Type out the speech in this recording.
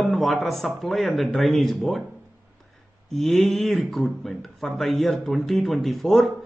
Water Supply and Drainage Board AE recruitment for the year 2024.